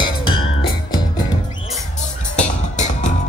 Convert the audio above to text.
(no speech)